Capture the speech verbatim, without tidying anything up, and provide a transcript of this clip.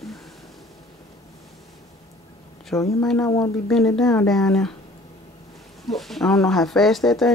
Joe, you might not want to be bending down down there. I don't know how fast that thing.